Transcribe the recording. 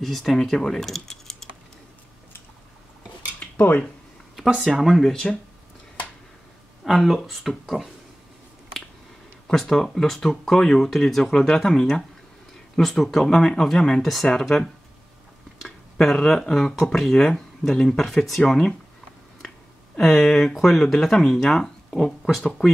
I sistemi che volete. Poi passiamo invece allo stucco. Questo, lo stucco, io utilizzo quello della Tamiya. Lo stucco ovviamente serve per coprire delle imperfezioni. E quello della Tamiya, o questo qui.